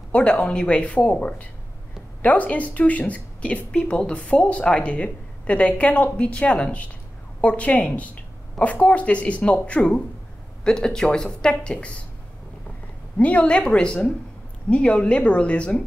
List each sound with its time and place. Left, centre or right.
0.1 s speech: centre
13.2 s speech: centre